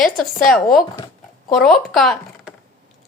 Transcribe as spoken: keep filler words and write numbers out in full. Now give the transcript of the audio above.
Це все ок. Коробка.